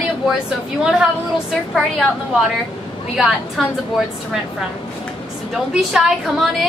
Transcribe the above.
Of boards, so if you want to have a little surf party out in the water, we got tons of boards to rent from. So don't be shy, come on in.